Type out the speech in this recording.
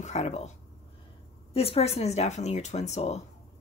Incredible. This person is definitely your twin soul.